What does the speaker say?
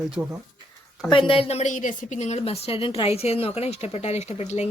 കഴിച്ചു നോക്കാം. അപ്പോൾ എന്തായാലും നമ്മുടെ ഈ റെസിപ്പി നിങ്ങൾ മസ്റ്റായിട്ടും ട്രൈ ചെയ്ത് നോക്കണം. ഇഷ്ടപ്പെട്ടാലും ഇഷ്ടപ്പെട്ടില്ലെങ്കിൽ.